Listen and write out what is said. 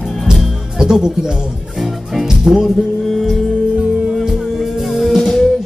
A doboknál Borbély.